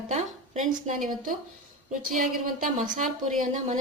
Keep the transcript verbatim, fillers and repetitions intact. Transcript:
Friends, ನಾನಿವತ್ತು ರುಚಿಯಾಗಿರುವಂಥ ಮಸಾಲೆ ಪುರಿಯನ್ನು ಮನೆ.